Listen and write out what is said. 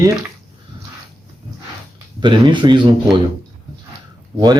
І перемішую з мукою.